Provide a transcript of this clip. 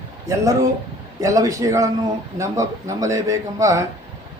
ಎಲ್ಲರೂ ಎಲ್ಲ ವಿಷಯಗಳನ್ನು ನಂಬಲೇಬೇಕೆಂಬ.